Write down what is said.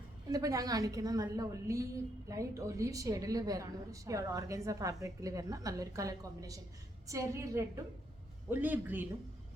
ഇന്നിപ്പോൾ ഞാൻ കാണിക്കുന്ന നല്ല light olive ഷെയ്ഡിൽ വരുന്ന ഒരു പ്യുവർ ഓർഗൻസ ഫാബ്രിക്കിൽ വരുന്ന നല്ലൊരു colour combination, cherry റെഡും ഒലീവ് ഗ്രീനും.